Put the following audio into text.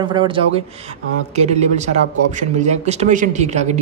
फटाफट जाओगे career level सारा आपको ऑप्शन मिल जाएगा। कस्टमाइजेशन ठीक ठाक है।